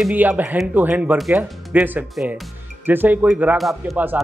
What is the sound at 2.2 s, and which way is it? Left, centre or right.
Speech, centre.